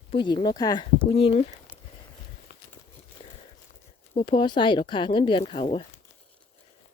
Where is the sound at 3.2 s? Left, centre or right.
Left.